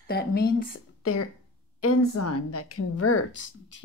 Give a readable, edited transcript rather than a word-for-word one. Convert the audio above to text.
That means their enzyme that converts